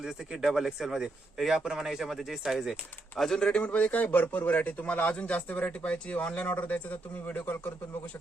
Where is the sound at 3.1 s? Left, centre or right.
Centre.